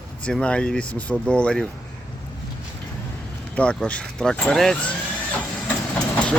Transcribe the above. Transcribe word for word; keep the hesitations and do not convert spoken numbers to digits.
Ціна її вісімсот доларів. Також тракторець.